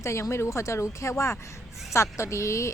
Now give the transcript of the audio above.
จะยังไม่รู้เขาจะรู้แค่ว่าสัตว์ตัวนี้